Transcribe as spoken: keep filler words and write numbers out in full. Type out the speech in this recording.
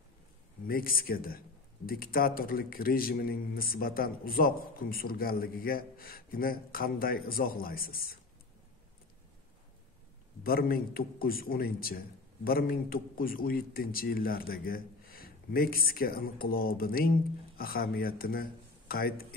Meksikada diktatorlik rejimining nisbatan uzoq hukm surganligini qanday izohlaysiz? Bir ming to'qqiz yuz o'ninchi bir ming to'qqiz yuz o'n yettinchi yillardagi Meksika inqilobining ahamiyatini qayd.